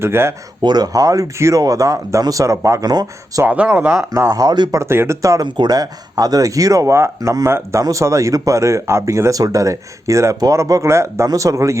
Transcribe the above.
இருக்க ஒரு ஹாலிவுட் ஹீரோவை தான் தனுஷ் சாரை பார்க்கணும். ஸோ அதனால தான் நான் ஹாலிவுட் படத்தை எடுத்தாலும் கூட அதில் ஹீரோவாக நம்ம தனுஷாக தான் இருப்பார் அப்படிங்கிறத சொல்லிட்டாரு. இதில் போகிற போக்கில் தனுஷ் அவர்கள்.